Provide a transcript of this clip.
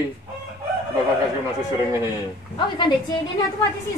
Coba kasih nasi sering nih. Oh, ikan de cedde ni atu mati si.